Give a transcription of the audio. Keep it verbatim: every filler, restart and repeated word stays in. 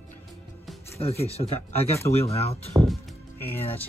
Okay, so I got the wheel out, and I